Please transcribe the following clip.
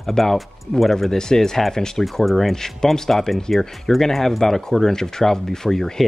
about whatever this is, half inch, 3/4 inch bump stop in here, you're gonna have about a quarter inch of travel before you're hit.